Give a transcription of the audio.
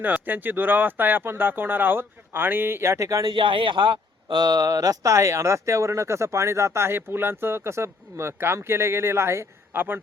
त्यांची दुरावस्था आहे आपण दाखवणार आहोत. आणि या ठिकाणी जे आहे हा रस्ता आहे आणि रस्त्यावरनं कसं पाणी जात आहे, पुलांचं कसं काम केलं गेलेलं आहे आपण.